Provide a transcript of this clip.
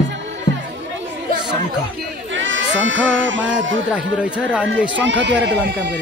शङ्खमा दुध राखिँदो रहेछ र अनि यही शङ्खद्वारा डुलाउने काम।